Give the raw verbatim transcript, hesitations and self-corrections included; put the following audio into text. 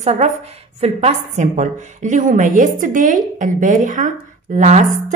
تصرف في ال past simple، اللي هما yesterday البارحة، last.